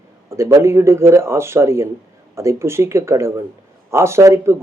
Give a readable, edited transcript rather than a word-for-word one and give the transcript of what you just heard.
அதை பலியிடுகிற ஆசாரியன் அதை புசிக்க கடவன். ஆசாரிப்பு.